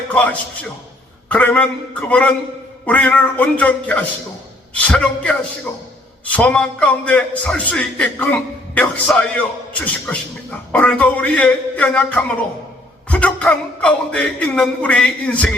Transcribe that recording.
거하십시오. 그러면 그분은 우리를 온전케 하시고 새롭게 하시고 소망 가운데 살 수 있게끔 역사하여 주실 것입니다. 오늘도 우리의 연약함으로 부족함 가운데 있는 우리 인생이